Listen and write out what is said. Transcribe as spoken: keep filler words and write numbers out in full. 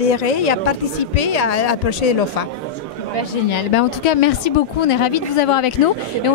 Adhérer et à participer à, à projet de l'O F A. Bah, génial. Bah, en tout cas, merci beaucoup. On est ravis de vous avoir avec nous. Et on